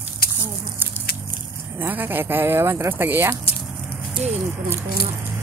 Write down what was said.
Nakakaya kaya man terus tag iya. Di ini ko nang tunga.